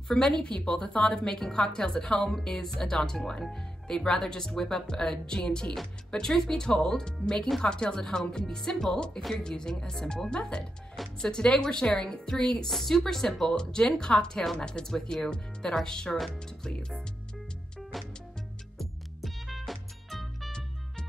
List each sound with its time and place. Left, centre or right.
0.1 s a woman's voice: centre
12.6 s speech: centre
13.5 s a woman's voice: left
17.9 s music: centre
19.2 s music: centre